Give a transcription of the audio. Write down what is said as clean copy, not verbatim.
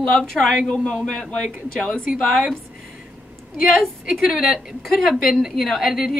Love triangle moment, like jealousy vibes. Yes, it could have been, you know, edited.